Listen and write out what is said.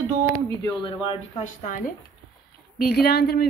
Doğum videoları var birkaç tane. Bilgilendirme.